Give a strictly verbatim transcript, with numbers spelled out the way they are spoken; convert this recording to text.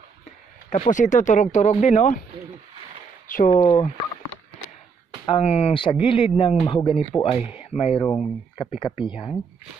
Tapos ito turog-turog din, no? So, ang sa gilid ng mahogany po ay mayroong kapi-kapihan.